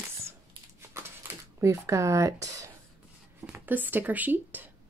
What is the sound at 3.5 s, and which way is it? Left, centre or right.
Speech, right.